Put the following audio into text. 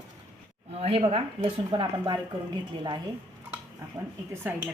हे बघा, लसूण पण आपण बारीक करून घेतलेला आहे. आपण इथे साईडला.